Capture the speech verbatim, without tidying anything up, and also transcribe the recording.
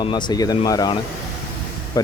വന്ന സയ്യിദന്മാരാണ്.